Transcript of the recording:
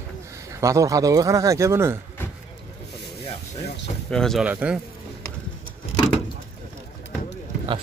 Motor ходовой qanaqa aka buni? Yaxshi. Bexijolat, ha?